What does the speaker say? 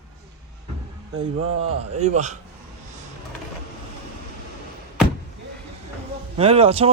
Eyvah eyvah. Merve açamadım.